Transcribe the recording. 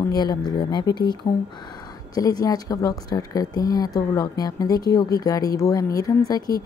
होंगे। अल्हम्दुलिल्लाह मैं भी ठीक हूँ। चलिए जी आज का व्लॉग स्टार्ट करते हैं। तो व्लॉग में आपने देखी होगी गाड़ी, वो है मीर हमज़ा की।